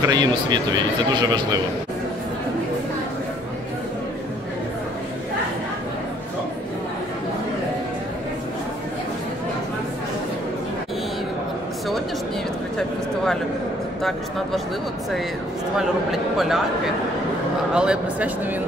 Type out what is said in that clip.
Україну світові, і це дуже важливо. І сьогоднішнє відкриття фестивалю це також надважливо. Цей фестиваль роблять поляки, але присвячений він